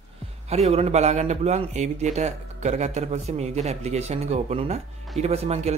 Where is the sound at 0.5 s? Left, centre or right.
Right.